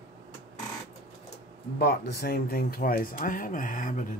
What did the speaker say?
Bought the same thing twice. I have a habit of